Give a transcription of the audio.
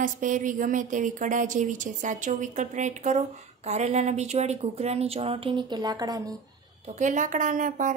પહેરવી ગમે તેવી કડા જેવી છે. સાચો વિકલ્પ રાઈટ કરો. કારેલાના બીજવાળી, ઘૂઘરાની, ચણોઠીની કે લાકડાની? તો કે લાકડાના.